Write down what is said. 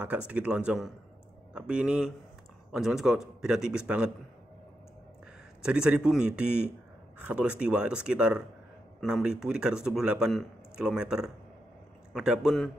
Agak sedikit lonjong. Tapi ini lonjongnya juga beda tipis banget. Jadi jari bumi di khatulistiwa itu sekitar 6.378 km. Adapun